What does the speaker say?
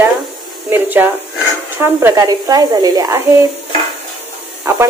मिरच्या छान प्रकारे फ्राय झालेल्या आहेत. आपण.